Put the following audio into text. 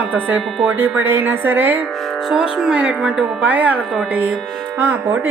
కొంతసేపు పోటీ పడైనా సరే సూక్ష్మమైనటువంటి ఉపాయాలతోటి పోటీ.